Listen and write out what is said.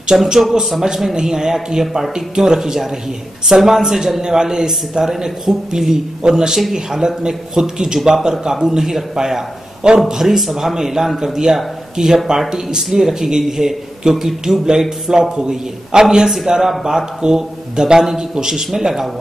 चमचों को समझ में नहीं आया कि यह पार्टी क्यों रखी जा रही है। सलमान से जलने वाले इस सितारे ने खूब पी ली और नशे की हालत में खुद की जुबां पर काबू नहीं रख पाया और भरी सभा में ऐलान कर दिया कि यह पार्टी इसलिए रखी गई है क्योंकि ट्यूबलाइट फ्लॉप हो गई है। अब यह सितारा बात को दबाने की कोशिश में लगा हुआ।